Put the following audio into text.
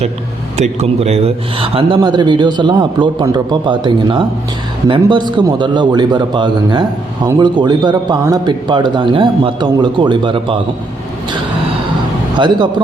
லட்சத்திற்கும் குறைவு, அந்த மாதிரி வீடியோஸ் எல்லாம் அப்லோட் பண்ணுறப்போ பார்த்தீங்கன்னா மெம்பர்ஸ்க்கு முதல்ல ஒளிபரப்பாகுங்க. அவங்களுக்கு ஒளிபரப்பான பிற்பாடு தாங்க மற்றவங்களுக்கு ஒளிபரப்பாகும். அதுக்கப்புறம்.